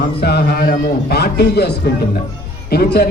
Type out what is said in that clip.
మాంసాహారము, పార్టీలు చేసుకుంటున్నారు. టీచర్.